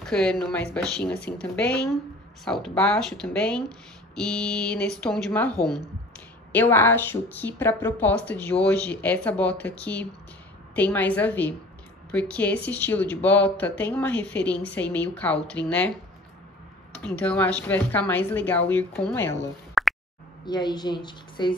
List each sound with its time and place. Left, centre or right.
0.0 s speech: centre
16.9 s speech: centre
20.4 s a woman's voice: centre